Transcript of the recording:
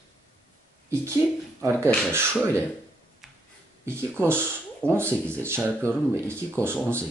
2 arkadaşlar şöyle 2 cos 18'e çarpıyorum ve 2 cos 18.